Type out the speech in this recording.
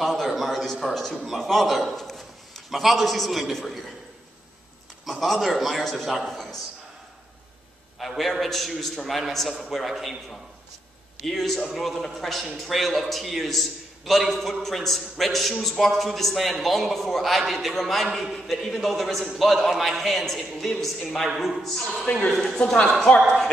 Father admired these cars too, but my father sees something different here. My father admires their sacrifice. I wear red shoes to remind myself of where I came from. Years of northern oppression, trail of tears, bloody footprints, red shoes walked through this land long before I did. They remind me that even though there isn't blood on my hands, it lives in my roots. Fingers sometimes part.